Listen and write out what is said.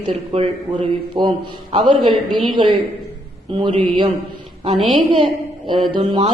உருவிப்போம். அவர்கள் வில்கள் முறியும். அநேக.